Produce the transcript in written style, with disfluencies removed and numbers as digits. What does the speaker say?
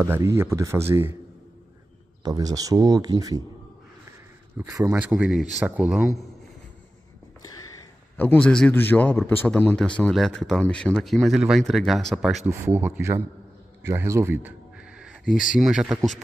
Padaria, poder fazer talvez açougue, enfim. O que for mais conveniente, sacolão. Alguns resíduos de obra, o pessoal da manutenção elétrica estava mexendo aqui, mas ele vai entregar essa parte do forro aqui já resolvida. E em cima já está com os